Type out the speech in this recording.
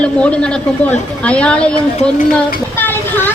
ഓടി നടക്കുമ്പോൾ അയാളെയും കൊന്ന്.